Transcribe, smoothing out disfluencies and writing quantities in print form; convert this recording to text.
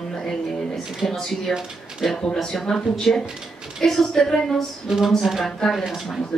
ese genocidio de la población mapuche. Esos terrenos los vamos a arrancar de las manos de